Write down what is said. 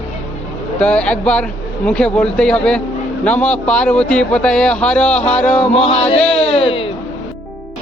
তো একবার মুখে বলতেই হবে, নম পার্বতী পতায়ে হর হর মহাদেব।